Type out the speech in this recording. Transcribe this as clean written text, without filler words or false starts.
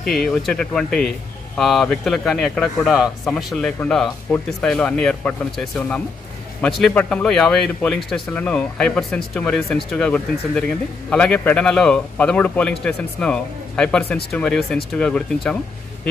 వచ్చేటటువంటి వ్యక్తులకు కానీ ఎక్కడ కూడా సమస్యలు లేకుండా పూర్తి స్థాయిలో అన్ని ఏర్పాట్లను చేసి ఉన్నాము. మచిలీపట్నంలో 55 పోలింగ్ స్టేషన్లను హైపర్ సెన్సిటివ్ మరియు సెన్సిటివ్గా గుర్తించడం జరిగింది. అలాగే పెడనలో 13 పోలింగ్ స్టేషన్స్ను హైపర్ సెన్సిటివ్ మరియు సెన్సిటివ్గా గుర్తించాము.